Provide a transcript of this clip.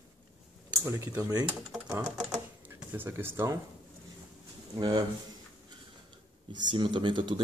Olha aqui também, tá? Essa questão. Em cima também tá tudo.